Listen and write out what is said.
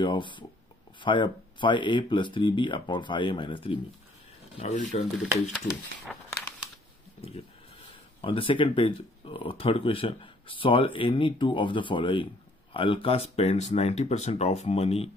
Of 5a plus 3b upon 5a minus 3b. Now we'll turn to the page 2. Okay. On the second page, third question, solve any two of the following. Alka spends 90% of money.